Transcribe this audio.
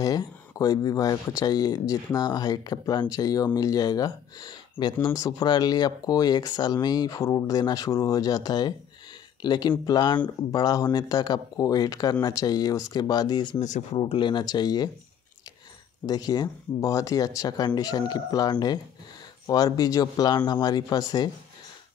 है। कोई भी भाई को चाहिए, जितना हाइट का प्लांट चाहिए वो मिल जाएगा। Vietnam super early आपको एक साल में ही फ्रूट देना शुरू हो जाता है, लेकिन प्लांट बड़ा होने तक आपको वेट करना चाहिए, उसके बाद ही इसमें से फ्रूट लेना चाहिए। देखिए बहुत ही अच्छा कंडीशन की प्लांट है। और भी जो प्लांट हमारे पास है